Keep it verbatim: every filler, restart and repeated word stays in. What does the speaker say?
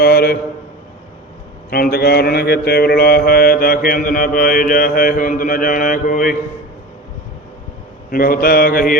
انت کارن کیتے ورلا ہے، تاکے انت نہ پائے جاہے، انت نہ جانے کوئی۔ بہتا کہی۔